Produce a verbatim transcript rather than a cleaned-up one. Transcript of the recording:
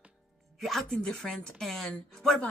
You're acting different, and what about